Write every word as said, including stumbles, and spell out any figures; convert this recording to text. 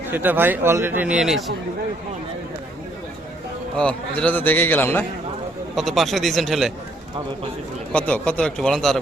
সেটা ভাই অলরেডি নিয়ে নিয়েছি। ও, যেটা তো দেখে গেলাম না, কত পাঁচশো দিয়েছেন ঠেলে? কত কত একটু বলেন তো আর।